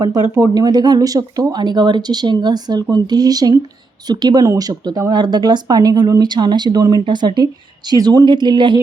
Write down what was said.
आपण परत फोडणीमध्ये घालू शकतो आणि गवारीची शेंग असेल, कोणतीही शेंग सुकी बनवू शकतो. त्यामुळे अर्धा ग्लास पाणी घालून मी छान अशी 2 मिनिटांसाठी शिजवून घेतलेली आहे.